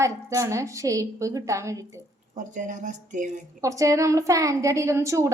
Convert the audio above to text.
പരത്താണ് shape കിട്ടാൻ വേണ്ടിയിട്ട്. കുറച്ച് നേരം റെസ്റ്റ് ചെയ്യാൻ വെക്കും. കുറച്ച് നേരം നമ്മൾ ഫാനിന്റെ അടിയിലൊന്ന്.